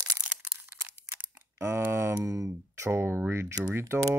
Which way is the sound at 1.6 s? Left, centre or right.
Right.